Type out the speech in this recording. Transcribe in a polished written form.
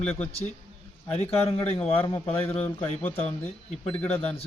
వచ్చి అధికారం కూడా ఇంక వారం 15 రోజులకు అయిపోతూ ఉంది. ఇప్పటికి కూడా దాని.